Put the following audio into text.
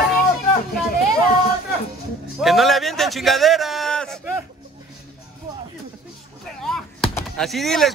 Que no le avienten chingaderas. Así diles.